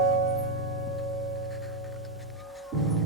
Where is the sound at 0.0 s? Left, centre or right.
Centre.